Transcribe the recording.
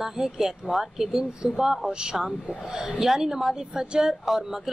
है कि एतवार के दिन सुबह और शाम को, यानी नमाज फजर और मगरिब।